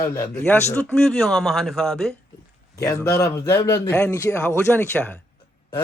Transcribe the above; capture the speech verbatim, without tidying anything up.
Evlendik. Yaşı tutmuyor diyorsun ama Hanife abi. Kendi aramızda evlendik. He, nikah, hoca nikahı.